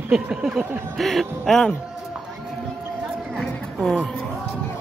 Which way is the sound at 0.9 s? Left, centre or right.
Centre.